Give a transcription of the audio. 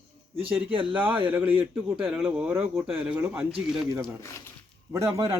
ഇത് ശരിക്കും എല്ലാ ഇലകളും, ഈ 8 കൂട്ടം ഇലകളും ഓരോ കൂട്ടം ഇലകളും 5 കിലോ വീതം വേണം. ഇവിടെ നമ്മൾ.